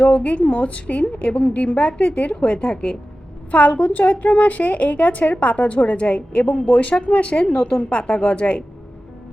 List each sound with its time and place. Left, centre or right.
0.1 s a woman's voice: left
2.3 s a woman's voice: left
3.5 s a woman's voice: left